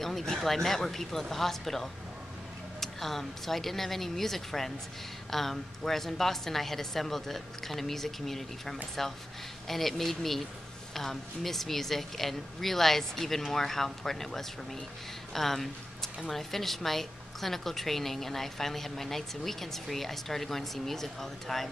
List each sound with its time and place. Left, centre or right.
0.0 s a woman's voice: centre